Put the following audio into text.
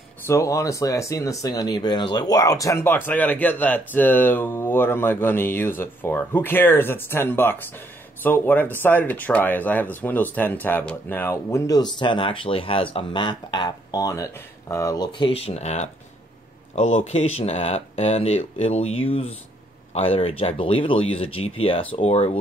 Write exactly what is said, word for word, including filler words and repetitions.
So honestly, I seen this thing on eBay and I was like, wow, ten bucks, I gotta get that. Uh, what am I gonna use it for? Who cares, it's ten bucks. So what I've decided to try is I have this Windows ten tablet. Now, Windows ten actually has a map app on it, a location app, a location app, and it, it'll use either, a, I believe it'll use a G P S or it will